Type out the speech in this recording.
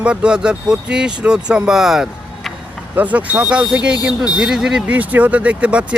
2025 রোজ সোমবার। দর্শক, সকাল থেকেই কিন্তু ঝিরিঝিরি বৃষ্টি হতে দেখতে পাচ্ছি।